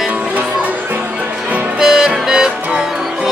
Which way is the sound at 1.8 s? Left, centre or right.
Centre.